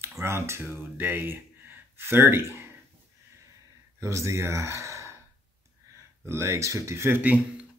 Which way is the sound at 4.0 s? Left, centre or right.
Right.